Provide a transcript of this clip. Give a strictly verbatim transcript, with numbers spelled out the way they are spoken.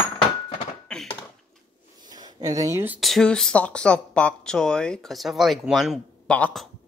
And then use two stalks of bok choy, because I have like one bok.